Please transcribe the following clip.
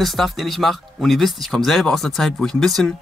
Stuff, den ich mache. Und ihr wisst, ich komme selber aus einer Zeit, wo ich ein bisschen